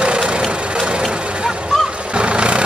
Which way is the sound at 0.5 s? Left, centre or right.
Right.